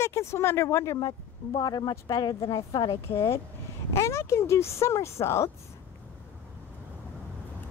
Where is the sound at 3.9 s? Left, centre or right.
Left.